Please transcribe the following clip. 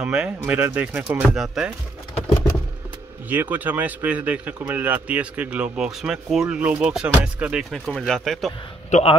हमें मिरर देखने को मिल जाता है। ये कुछ हमें स्पेस देखने को मिल जाती है इसके ग्लो बॉक्स में। Cool glow box हमें इसका देखने को मिल जाता है। तो।